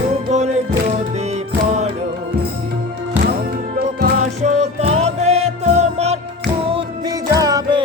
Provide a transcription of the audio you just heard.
ভূগোল যদি পড়ো, অঙ্ক কষো তবে তোমার বুদ্ধি যাবে।